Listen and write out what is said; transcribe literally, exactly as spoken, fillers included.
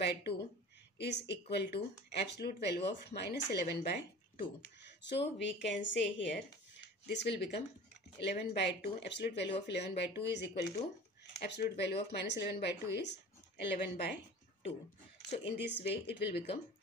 By two is equal to absolute value of minus eleven by two. So we can say here this will become eleven by two, absolute value of eleven by two is equal to absolute value of minus eleven by two is eleven by two. So in this way it will become.